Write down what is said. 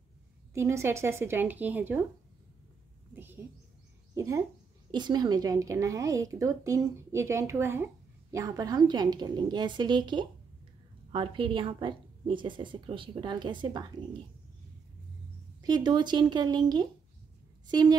तीनों साइड से ऐसे ज्वाइंट किए हैं जो, देखिए इधर इसमें हमें ज्वाइंट करना है, 1 2 3 ये ज्वाइंट हुआ है, यहाँ पर हम ज्वाइंट कर लेंगे ऐसे लेके, और फिर यहाँ पर नीचे से ऐसे क्रोशे को डाल के ऐसे बांध लेंगे। फिर 2 चेन कर लेंगे। सेम।